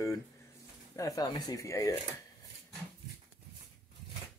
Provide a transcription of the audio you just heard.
Food. Matter of fact, let me see if he ate it.